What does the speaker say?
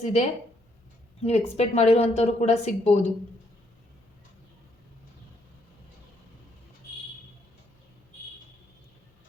ಇದೆ. ನೀವು ಎಕ್ಸ್ಪೆಕ್ಟ್ ಮಾಡಿರುವಂಥವ್ರು ಕೂಡ ಸಿಗ್ಬೋದು.